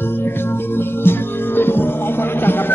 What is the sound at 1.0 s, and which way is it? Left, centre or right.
Music, left.